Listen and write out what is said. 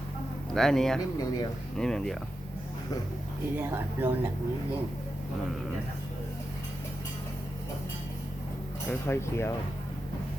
แล้วอันนี้อะ นิ่มอย่างเดียว นี่อย่างเดียว ที่แล้วโดนหนักนิดนึง อืมค่อยๆเคี้ยว